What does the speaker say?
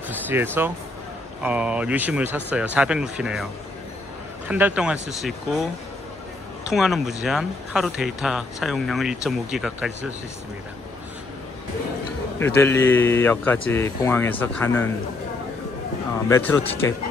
부스에서 유심을 샀어요. 400루피네요. 한 달 동안 쓸 수 있고 통화는 무제한, 하루 데이터 사용량을 1.5기가까지 쓸 수 있습니다. 뉴델리역까지 공항에서 가는 메트로 티켓.